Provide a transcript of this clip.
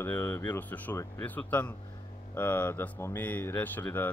Da je virus još uvek prisutan, da smo mi rešili da